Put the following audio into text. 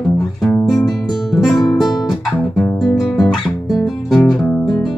(no speech)